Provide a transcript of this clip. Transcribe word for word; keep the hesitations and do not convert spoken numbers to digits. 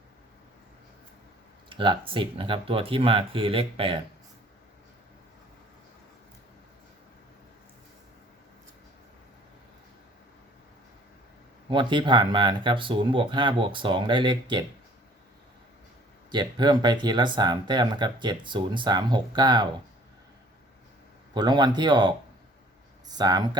หลักสิบนะครับ ตัวที่มาคือเลขแปด งวดที่ผ่านมานะครับศูนย์บวกห้าบวกสองได้เลขเจ็ด เจ็ดเพิ่มไปทีละสามแต้มนะครับเจ็ด ศูนย์ สาม หก เก้า ผลรางวัลที่ออก สาม